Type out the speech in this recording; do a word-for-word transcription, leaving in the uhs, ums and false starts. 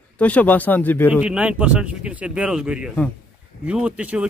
تۄہہِ چھا باسان زِ بے روز ninety nine percent چھِ وٕنکیٚنَس ییٚتہِ بے روزگٲری حظ۔ یوٗتھ تہِ چھُ۔